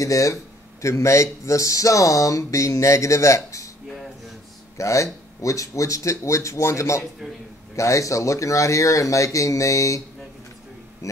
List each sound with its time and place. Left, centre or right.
0.0 s speech: left
0.8 s speech: left
4.7 s speech: left